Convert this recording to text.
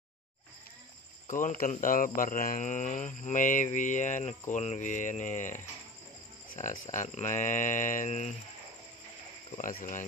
កូនកណ្ដុរបារាំងមេវានិងកូនវានេះស្អាតស្អាតមែនគួរឲ្យស្រឡាញ់។